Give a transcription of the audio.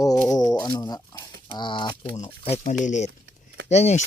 Ano na, puno, kahit maliliit. Yan yung